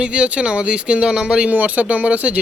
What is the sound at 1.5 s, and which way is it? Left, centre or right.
Speech, right.